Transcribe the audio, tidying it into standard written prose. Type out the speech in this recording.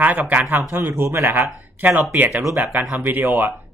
ล้ายๆกับการทำช่อง YouTube นั่นแหละครับแค่เราเปลี่ยนจากรูปแบบการทำวิดีโออะ